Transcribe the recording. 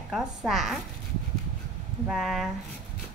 Có sả và.